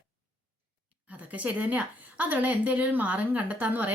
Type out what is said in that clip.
അതൊക്കെ ശരി തന്നെയാ, അതിനുള്ള എന്തെങ്കിലും ഒരു മാർഗം കണ്ടെത്താന്ന് പറയാം.